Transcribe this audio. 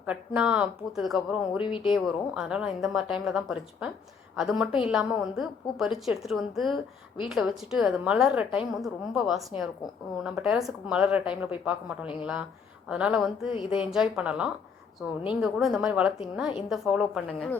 கட்டினா பூத்ததுக்கப்புறம் உருவிட்டே வரும். அதனால் நான் இந்த மாதிரி டைமில் தான் பறிச்சுப்பேன். அது மட்டும் இல்லாமல் வந்து பூ பறித்து எடுத்துகிட்டு வந்து வீட்டில் வச்சுட்டு அது மலர்ற டைம் வந்து ரொம்ப வாசனையாக இருக்கும். நம்ம டெரஸுக்கு மலர்ற டைமில் போய் பார்க்க மாட்டோம் இல்லைங்களா? அதனால் வந்து இதை என்ஜாய் பண்ணலாம். ஸோ நீங்கள் கூட இந்த மாதிரி வளர்த்திங்கன்னா இந்த ஃபாலோ பண்ணுங்கள்.